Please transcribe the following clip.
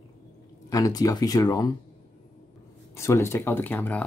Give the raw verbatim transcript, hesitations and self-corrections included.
And it's the official ROM. So let's check out the camera.